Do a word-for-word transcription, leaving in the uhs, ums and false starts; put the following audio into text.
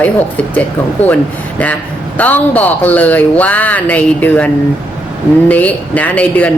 หกสิบเจ็ด ของคุณนะต้องบอกเลยว่าในเดือน นี้นะในเดือน